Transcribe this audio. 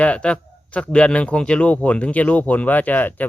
สักเดือนหนึ่งคงจะรู้ผลถึงจะรู้ผลว่าจะ